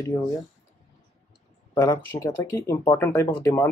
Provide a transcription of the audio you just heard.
हो गया। पहला क्वेश्चन क्या था कि important type of demand.